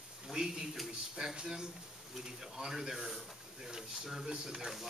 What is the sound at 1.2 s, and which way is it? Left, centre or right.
Speech, centre.